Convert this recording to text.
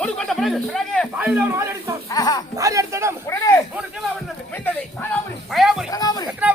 கொண்ட பிறகு வாயுதேவன் மாறி அடித்தான். மாறி அடித்த இடம் உடனே மூணு தீவா வந்தது. மீண்டது. மாயாபுரி, மாயாபுரி, ரத்னாபுரி.